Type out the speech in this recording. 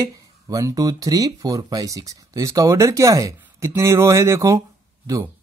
1 2 3 4 5 6। तो इसका ऑर्डर क्या है, कितनी रो है देखो, 2।